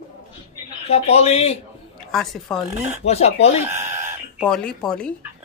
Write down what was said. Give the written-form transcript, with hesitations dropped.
What's up, Polly? Ah, si Folly. What's up, Polly? Polly, Polly.